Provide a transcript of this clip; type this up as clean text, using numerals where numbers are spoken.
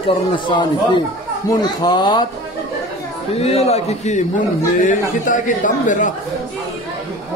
Tlar nasa ni khi hmun khat khi lai khi khi hmun hnih khi tai khi tam ber a.